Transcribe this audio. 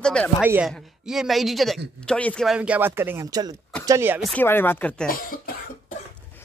तो मेरा भाई है, ये मैं एडिटर है। चलिए इसके बारे में क्या बात करेंगे हम, चलो चलिए अब इसके बारे में बात करते हैं।